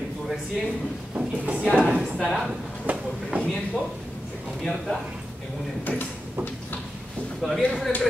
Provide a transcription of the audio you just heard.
Tu recién iniciada startup o emprendimiento se convierta en una empresa. Todavía no es una empresa.